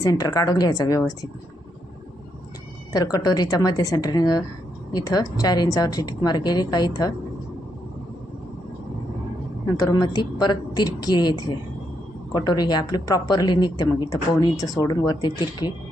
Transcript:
Centre काढून घ्यायचा व्यवस्थित. तर कटोरीचा मध्ये सेंटर इथं 4 इंचावरती टिकमार केली का इथं, नंतर मग ती परत तिरकी येते कटोरी ही आपली प्रॉपरली निघते. मग इथं 0.75 इंच सोडून वरती तिरकी.